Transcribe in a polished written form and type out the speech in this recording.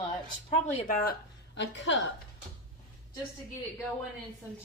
Much, probably about a cup, just to get it going in some.